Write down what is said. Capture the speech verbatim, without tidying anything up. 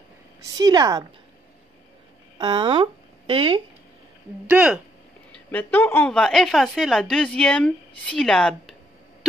Syllabes. Un et deux. Maintenant, on va effacer la deuxième syllabe.